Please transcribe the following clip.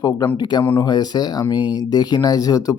প্রোগ্রামটি কেমন হয়েছে আমি দেখি নাই যেহেতু।